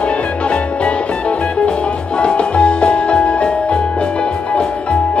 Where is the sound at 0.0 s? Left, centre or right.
Left.